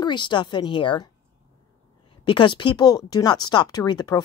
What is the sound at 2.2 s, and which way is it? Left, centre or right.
Speech, centre.